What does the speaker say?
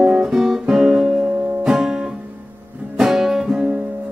(no speech)